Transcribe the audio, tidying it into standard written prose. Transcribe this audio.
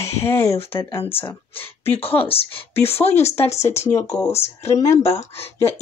Have that answer. Because before you start setting your goals, remember your